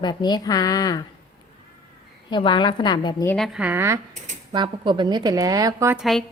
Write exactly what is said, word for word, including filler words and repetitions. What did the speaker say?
แบบนี้ค่ะ ให้วางลักษณะแบบนี้นะคะ วางประกบแบบนี้เสร็จแล้วก็ใช้